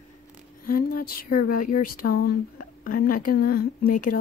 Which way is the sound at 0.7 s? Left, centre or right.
Left.